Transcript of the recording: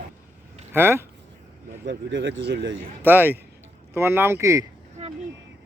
হ্যাঁ, একবার ভিডিও খাইতে চলে আসি। তাই? তোমার নাম কি? হাবিব।